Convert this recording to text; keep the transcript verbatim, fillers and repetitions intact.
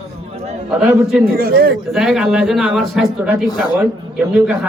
কথা বুঝছেন নি? যাই হোক, আল্লাহ যেন আমার স্বাস্থ্যটা ঠিক রাখেন, এমনি।